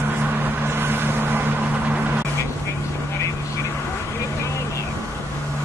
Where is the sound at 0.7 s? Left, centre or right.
Right.